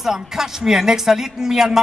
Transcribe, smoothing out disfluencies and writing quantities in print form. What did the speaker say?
Assam, Kaschmir, Nexaliten, Myanmar.